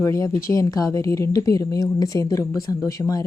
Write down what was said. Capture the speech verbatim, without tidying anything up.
வழியாக விஜய் அண்ட் காவேரி ரெண்டு பேருமே ஒன்று சேர்ந்து ரொம்ப சந்தோஷமாக.